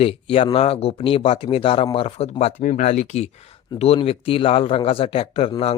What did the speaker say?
यांना गोपनीय बातमीदारामार्फत बातमी मिळाली की दोन व्यक्ती लाल रंगाचा ट्रॅक्टर.